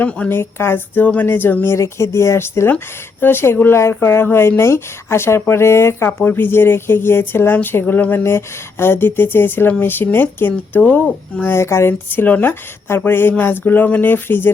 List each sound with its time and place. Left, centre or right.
0.0 s speech: left
1.7 s speech: left
11.5 s speech: left